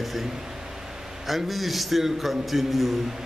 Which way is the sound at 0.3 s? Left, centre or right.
Centre.